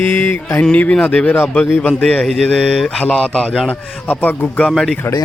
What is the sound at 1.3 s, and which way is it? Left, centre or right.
Speech, left.